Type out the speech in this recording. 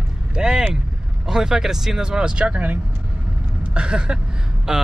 Dang. Only if I could have seen those when I was chukar hunting.